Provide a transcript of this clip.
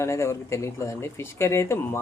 అనేది ఎవరికి తెలియట్లేదండి. Fish curry అయితే.